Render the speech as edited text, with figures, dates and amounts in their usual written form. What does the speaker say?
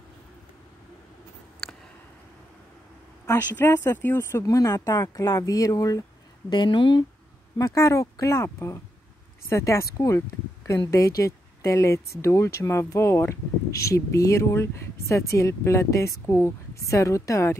Aș vrea să fiu sub mâna ta clavirul, de nu, măcar o clapă, să te ascult când degetele-ți dulci mă vor și birul să ți-l plătesc cu sărutări.